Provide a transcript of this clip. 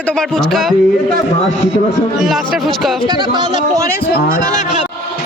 তোমার ফুচকা, লাস্টের ফুচকা। পরে সন্ধ্যাবেলা খাবো।